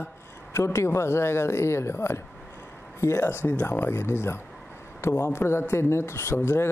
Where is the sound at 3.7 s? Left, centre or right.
Left.